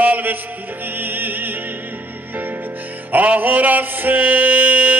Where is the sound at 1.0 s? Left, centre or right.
Right.